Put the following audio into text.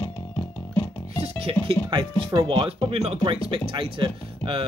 Just keep playing this for a while. It's probably not a great spectator.